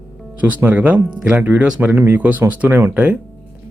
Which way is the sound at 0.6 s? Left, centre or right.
Right.